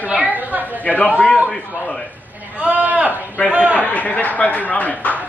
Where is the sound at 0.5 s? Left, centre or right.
Right.